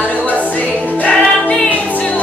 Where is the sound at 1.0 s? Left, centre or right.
Left.